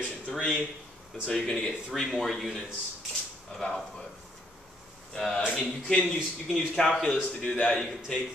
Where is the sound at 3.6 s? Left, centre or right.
Centre.